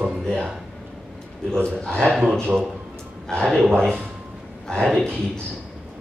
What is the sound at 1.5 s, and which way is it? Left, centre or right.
Speech, centre.